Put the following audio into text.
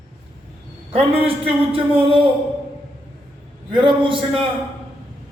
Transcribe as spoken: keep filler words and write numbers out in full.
Communist ఉద్యమంలో విరబూసిన.